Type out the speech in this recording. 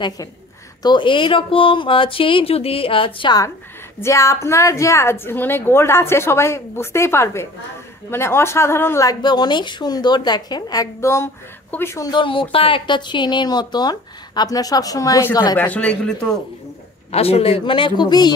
দেখেন তো এইরকম চেইন যদি চান যে আপনার যে মানে গোল্ড আছে সবাই বুঝতেই পারবে, মানে অসাধারণ লাগবে, অনেক সুন্দর। দেখেন একদম খুবই সুন্দর মোটা একটা চেনের মতন আপনার সব সময় গলায় থাকবে। আসলে এগুলি তো আসলে মানে খুবই।